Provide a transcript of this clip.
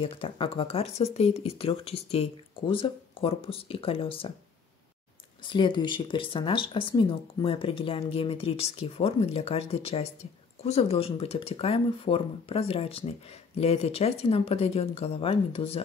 Аквакар состоит из трех частей – кузов, корпус и колеса. Следующий персонаж – осьминог. Мы определяем геометрические формы для каждой части. Кузов должен быть обтекаемой формы, прозрачный. Для этой части нам подойдет голова медузы.